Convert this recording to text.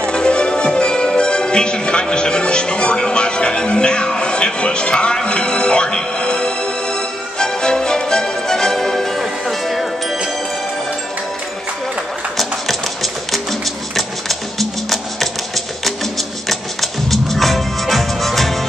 Peace and kindness have been restored in Alaska, and now it was time to party. Cut his hair. Looks good. I like it.